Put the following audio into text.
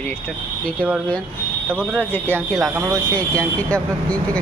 Start দিতে পারবেন। তা বন্ধুরা, যে ট্যাঙ্কটি লাগানো রয়েছে এই ট্যাঙ্কটিতে আপনার 3 থেকে